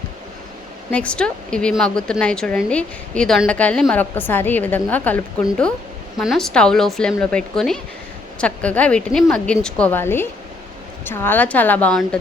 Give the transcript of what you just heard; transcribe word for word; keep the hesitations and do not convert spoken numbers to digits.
Next ఇవి మగ్గుతున్నాయి చూడండి. ఈ దొండకాయల్ని మరొక్కసారి ఈ విధంగా కలుపుకుంటూ మనం స్టవ్లో ఫ్లేమ్లో పెట్టుకొని చక్కగా వీటిని మగ్గించుకోవాలి. చాలా చాలా బాగుంటుంది.